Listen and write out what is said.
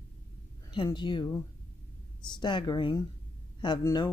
And you, staggering, have no